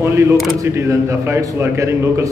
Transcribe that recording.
Only local citizens, the flights who are carrying local